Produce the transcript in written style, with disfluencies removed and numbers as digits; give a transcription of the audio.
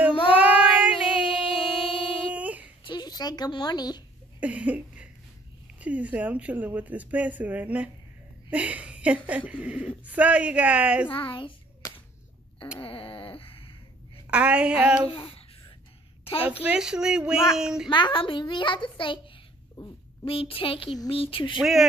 Morning. Teacher said good morning. She said I'm chilling with this person right now. So you guys, I have officially weaned. My homie, we have to say we taking me to school.